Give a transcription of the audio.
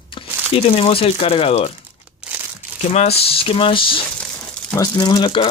Y tenemos el cargador. ¿Qué más? ¿Qué más? ¿Más tenemos en la caja?